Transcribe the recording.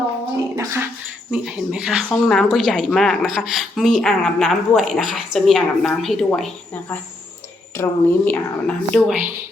นี่นะคะ นี่เห็นไหมคะ ห้องน้ำก็ใหญ่มากนะคะ มีอ่างอาบน้ำด้วยนะคะ จะมีอ่างอาบน้ำให้ด้วยนะคะ ตรงนี้มีอ่างอาบน้ำด้วย